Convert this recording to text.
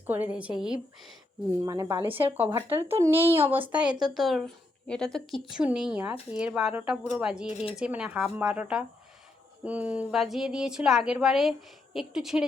করে দিয়েছে। এই মানে বালিশের কভারটার তো নেই অবস্থা, এ তো তোর এটা তো কিচ্ছু নেই আর। এর 12টা পুরো বাজিয়ে দিয়েছে, মানে হাফ 12টা বাজিয়ে দিয়েছিলো আগের বারে, একটু ছিঁড়ে।